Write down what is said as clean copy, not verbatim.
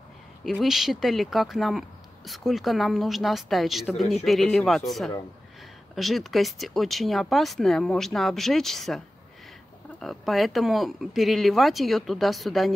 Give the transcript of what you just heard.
И высчитали, сколько нам нужно оставить, чтобы не переливаться. Жидкость очень опасная, можно обжечься, поэтому переливать ее туда-сюда.